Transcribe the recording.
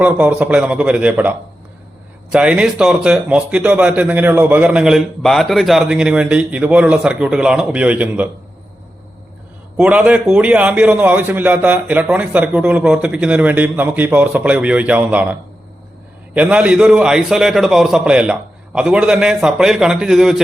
Power supply നമുക്ക് പരിചയപ്പെടാം. Chinese torch, mosquito bat എന്നിങ്ങനെയുള്ള ഉപകരണങ്ങളിൽ ബാറ്ററി ചാർജിങ്ങിന് വേണ്ടി ഇതുപോലുള്ള സർക്യൂട്ടുകളാണ് ഉപയോഗിക്കുന്നത്. കൂടാതെ കൂടിയ ആംബിയർ ഒന്നും ആവശ്യമില്ലാത്ത ഇലക്ട്രോണിക് സർക്യൂട്ടുകൾ പ്രവർത്തിപ്പിക്കുന്നതിന് വേണ്ടിയും നമുക്ക് ഈ പവർ സപ്ലൈ ഉപയോഗിക്കാവുന്നതാണ്. എന്നാൽ ഇതൊരു isolated power supply അല്ല. അതുകൊണ്ട് തന്നെ സപ്ലൈയിൽ കണക്ട് ചെയ്ത് വെച്ച്.